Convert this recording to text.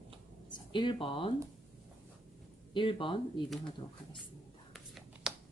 자, 1번 리딩 하도록 하겠습니다.